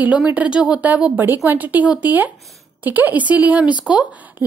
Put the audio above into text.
kilometre जो होता है वो बड़ी क्वांटिटी होती है, ठीक है, इसीलिए हम इसको